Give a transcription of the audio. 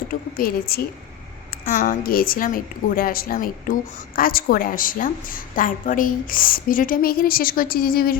যতটুকু পেরেছি গিয়েছিলাম, একটু ঘুরে আসলাম, একটু কাজ করে আসলাম। তারপরে এই ভিডিওটা আমি এখানে শেষ করছি। যদি ভিডিও